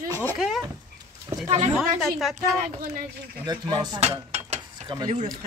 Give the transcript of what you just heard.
Ok. Pas la grenadine. Pas la grenadine. Honnêtement, c'est quand même.